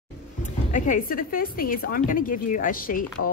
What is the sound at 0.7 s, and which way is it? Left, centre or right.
A woman's voice, left.